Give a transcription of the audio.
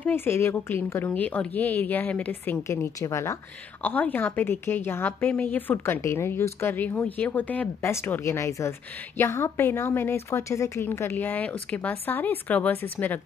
मैं इस एरिया को क्लीन करूंगी और ये एरिया है मेरे सिंक के नीचे वाला। और यहाँ पे देखिए, यहाँ पे मैं ये food container use कर रही हूँ। ये होते हैं बेस्ट ऑर्गेनाइजर्स। यहाँ पे ना मैंने इसको अच्छे से क्लीन कर लिया है। उसके बाद सारे स्क्रबर्स इसमें रख